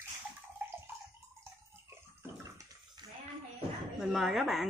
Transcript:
Mình mời các bạn.